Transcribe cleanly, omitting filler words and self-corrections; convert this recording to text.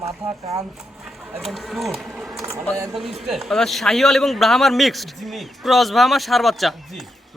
মাথা, কান একদম চুট, মানে একদম স্ট্রেট। অর্থাৎ শাহিওয়াল এবং ব্রাহ্মার মিক্সড, জি, মিক্স। ক্রস ব্রাহ্মা ষাঁড় বাচ্চা। জি।